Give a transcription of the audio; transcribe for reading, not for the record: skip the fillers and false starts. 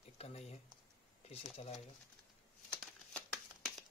एक का नहीं है, फिर से चलाएगा।